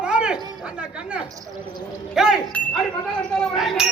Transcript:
அந்த கண்ணு. ஏய், அடி.